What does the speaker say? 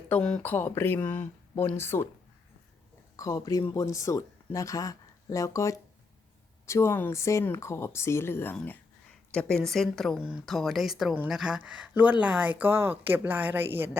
ตรงขอบริมบนสุด ขอบริมบนสุดนะคะ แล้วก็ ช่วงเส้นขอบสีเหลืองเนี่ย จะเป็นเส้นตรงทอได้ตรงนะคะ ลวดลายก็เก็บรายละเอียด